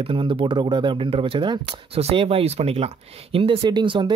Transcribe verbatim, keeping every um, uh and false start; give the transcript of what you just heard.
எடுத்துன்னு வந்து போட்டுறக்கூடாது அப்படின்ற பட்சத்தில் ஸோ சேஃபாக யூஸ் பண்ணிக்கலாம். இந்த செட்டிங்ஸ் வந்து.